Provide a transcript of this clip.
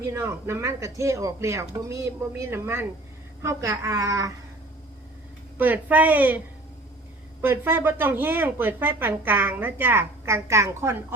พี่น้องน้ำมันกะเทออกแล้วบ่มีน้ำมันเฮาก็ เปิดไฟ เปิดไฟบ่ต้องแห้ง เปิดไฟปานกลางนะจ้ากลางกลางค่อน